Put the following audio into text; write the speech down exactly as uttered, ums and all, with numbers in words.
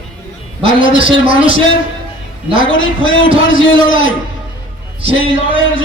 বাংলাদেশের মানুষের নাগরিক হয়ে ওঠার যে লড়াই, সেই লড়াইয়ের।